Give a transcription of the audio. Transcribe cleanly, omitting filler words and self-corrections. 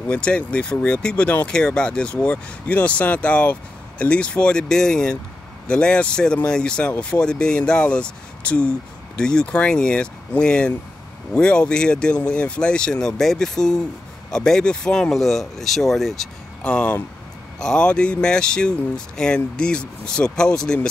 When technically, for real, people don't care about this war. You done sent off at least 40 billion. The last set of money you sent was $40 billion to the Ukrainians, when we're over here dealing with inflation, of baby food, a baby formula shortage, all these mass shootings, and these supposedly